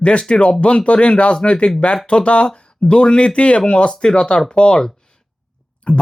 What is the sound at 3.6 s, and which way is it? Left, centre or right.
Speech, left.